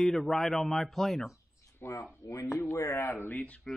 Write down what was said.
To write on my planer. Well, when you wear out a lead screw,